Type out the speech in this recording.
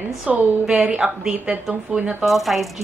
So, very updated tong phone na to. 5G.